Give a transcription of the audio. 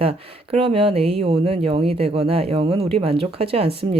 그러면 A5는 0이 되거나 0은 우리 만족하지 않습니다.